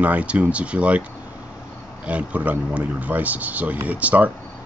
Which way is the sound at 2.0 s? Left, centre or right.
Centre.